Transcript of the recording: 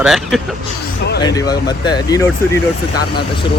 And ಇವಾಗ ಮತ್ತೆ ನೀನು ಓಡಿಸು, ನೀನು ಓಡಿಸು ಕಾರ್ನ ಅಂತ ಶುರು.